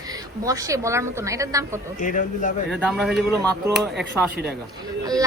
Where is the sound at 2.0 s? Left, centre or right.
Left.